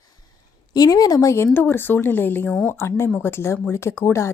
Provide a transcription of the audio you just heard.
இனிமே நம்ம எந்த ஒரு சூழ்நிலையிலையும் அன்னை முகத்தில் முழிக்கக்கூடாது.